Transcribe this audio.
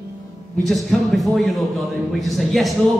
We just come before you, Lord God, and we just say, yes, Lord.